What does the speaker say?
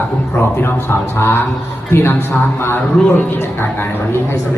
คุ้มครองพี่น้องชาวช้างที่นำช้างมาร่วมกิจการงานในวันนี้ให้สำเร็จ